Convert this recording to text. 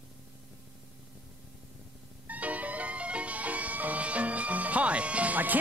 Hi, I can't.